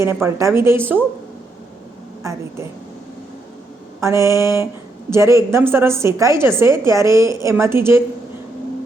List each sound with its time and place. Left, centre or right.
0.0 s a woman's voice: centre
2.2 s a woman's voice: centre
4.0 s a woman's voice: centre